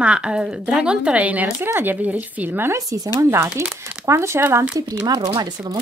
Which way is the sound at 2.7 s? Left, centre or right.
Right.